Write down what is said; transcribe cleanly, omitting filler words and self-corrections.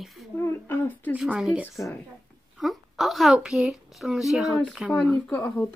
Where on earth does this piece go? Huh? I'll help you as long as you hold the camera. Fine, you've got to hold the